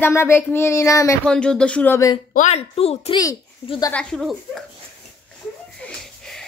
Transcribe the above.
আমরা ব্রেক নিয়ে নিলাম, এখন যুদ্ধ শুরু হবে। 1 2 3, যুদ্ধটা শুরু হোক।